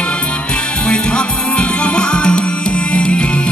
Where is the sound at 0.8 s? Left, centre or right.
Left.